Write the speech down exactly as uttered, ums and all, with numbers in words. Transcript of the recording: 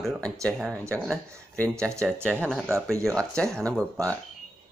រឿងអញចេះហើយអញ្ចឹងណារៀនចេះចេះចេះណាដល់ពេលយើងអត់ចេះអាហ្នឹងវាពិបាក។